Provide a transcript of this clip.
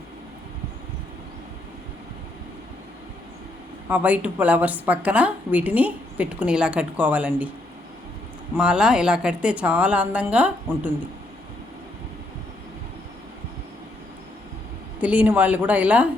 ఆ white flowers పక్కన వీటిని పెట్టుకుని ఇలా కట్టుకోవాలండి. మాల ఇలా కడితే చాలా అందంగా ఉంటుంది. తెలియని వాళ్ళు కూడా ఇలా.